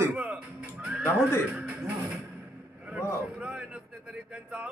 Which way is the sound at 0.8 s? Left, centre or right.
Centre.